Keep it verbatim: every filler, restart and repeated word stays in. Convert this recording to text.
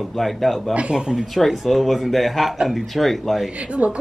Blacked out, but I'm coming from Detroit, so it wasn't that hot in Detroit. Like, It's a little